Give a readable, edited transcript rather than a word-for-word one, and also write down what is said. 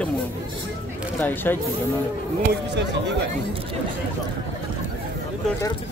Mo. Tai sai chi na.